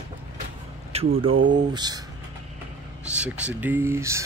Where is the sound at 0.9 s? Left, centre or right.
Right.